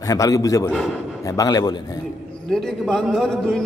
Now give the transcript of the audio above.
হ্যাঁ, ভালো করে বুঝে বলেন। হ্যাঁ, বাংলায় বলেন। হ্যাঁ, নিরিখ বান্ধর 2।